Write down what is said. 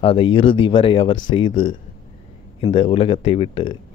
அதை இறுதி வரை அவர் செய்து இந்த உலகத்தை விட்டு.